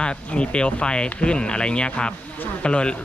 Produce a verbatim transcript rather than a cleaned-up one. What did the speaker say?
มีเปลวไฟขึ้นอะไรเงี้ยครับก็เลย